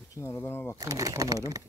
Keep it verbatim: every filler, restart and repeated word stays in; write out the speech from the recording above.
Bütün arılarıma baktım. Bu son arım.